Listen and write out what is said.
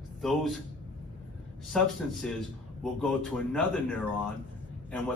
Those substances will go to another neuron, and what